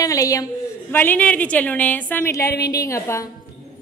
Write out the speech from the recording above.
வழிநடத்தி செல்லணுன்னு சாமி எல்லாரும் வேண்டிங்கப்பா.